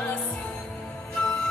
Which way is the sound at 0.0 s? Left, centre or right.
Left.